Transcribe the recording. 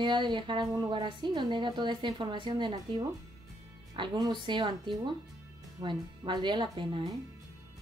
De viajar a algún lugar así, donde haya toda esta información de nativo, algún museo antiguo, bueno, valdría la pena, ¿eh?